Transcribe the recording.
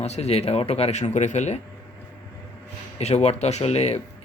আছে যে এটা অটো কারেকশন করে ফেলে। এসব ওয়ার্ড তো আসলে।